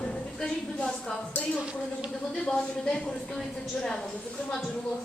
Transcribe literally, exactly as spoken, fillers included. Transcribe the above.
Підкажіть, будь ласка, в період, коли не буде води, багато людей користуються джерелами, зокрема джерелом.